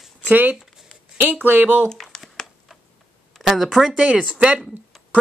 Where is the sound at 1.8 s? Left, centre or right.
Centre.